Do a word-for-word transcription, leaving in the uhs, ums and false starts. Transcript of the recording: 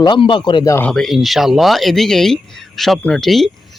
লম্বা করে দেওয়া হবে ইনশাআল্লাহ। এদিকেই স্বপ্নটি।